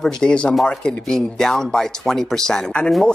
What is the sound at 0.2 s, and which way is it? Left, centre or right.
Speech, left.